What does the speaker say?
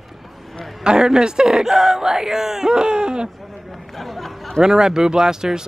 I heard Mystic. Oh my god. We're going to ride Boo Blasters.